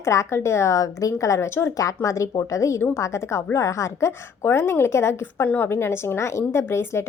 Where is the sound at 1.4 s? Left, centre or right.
Left.